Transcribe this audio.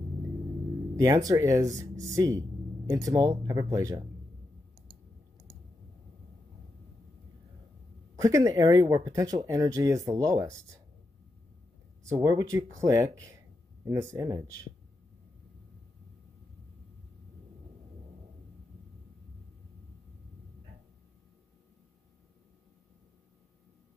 The answer is C, intimal hyperplasia. Click in the area where potential energy is the lowest. So where would you click in this image?